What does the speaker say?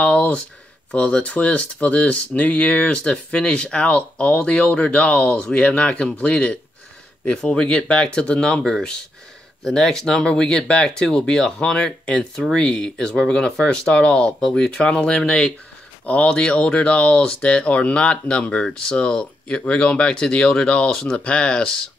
Dolls for the twist for this New Year's to finish out all the older dolls we have not completed before we get back to the numbers. The next number we get back to will be 103 is where we're going to first start off, but we're trying to eliminate all the older dolls that are not numbered. So we're going back to the older dolls from the past.